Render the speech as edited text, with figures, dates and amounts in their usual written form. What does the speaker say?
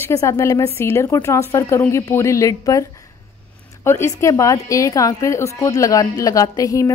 के साथ मैं सीलर को ट्रांसफ़र करूँगी पूरी लिड पर और इसके बाद एक आंख पे उसको लगाते ही मैं।